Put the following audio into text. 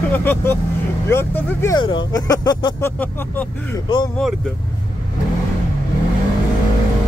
Jak to wybiera? O mordę.